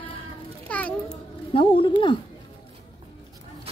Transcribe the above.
Nahuhulog na.